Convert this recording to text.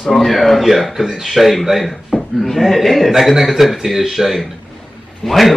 Yeah. Yeah, because it's shamed, ain't it? Yeah, it is. Negativity is shamed. Why?